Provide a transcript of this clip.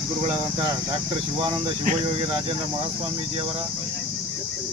ಗುರುಗಳಾದಂಥ doctor Shivananda Shivayogi Rajendra ಮಹಾಸ್ವಾಮೀಜಿಯವರ.